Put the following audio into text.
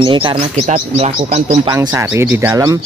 Ini karena kita melakukan tumpang sari di dalam.